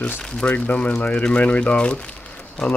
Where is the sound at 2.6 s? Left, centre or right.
Centre.